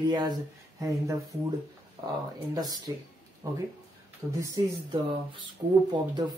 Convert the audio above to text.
Areas है in the food industry. Okay, so this is the scope of the